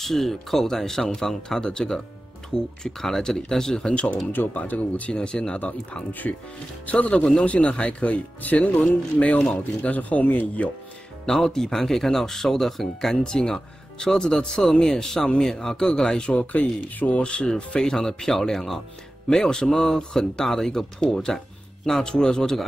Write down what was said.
是扣在上方，它的这个凸去卡在这里，但是很丑，我们就把这个武器呢先拿到一旁去。车子的滚动性呢还可以，前轮没有铆钉，但是后面有。然后底盘可以看到收得很干净啊。车子的侧面、上面啊，各个来说可以说是非常的漂亮啊，没有什么很大的一个破绽。那除了说这个。